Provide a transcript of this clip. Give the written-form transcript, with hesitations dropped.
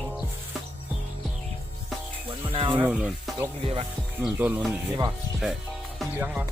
สวนมะนาว นู่นนู่น ดกดีป่ะ นู่นต้นนู้นนี่ นี่ป่ะ ใช่ สีเหลืองเหรอ?